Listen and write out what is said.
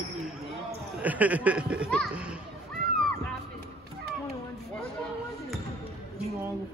You going?